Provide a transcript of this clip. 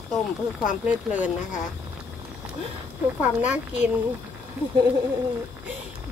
ต้มเพื่อความเพลิดเพลินนะคะ เพื่อความน่ากิน